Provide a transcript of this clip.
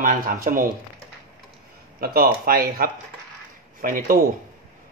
มาณ 3 ชั่วโมง แล้วก็ไฟครับ ไฟในตู้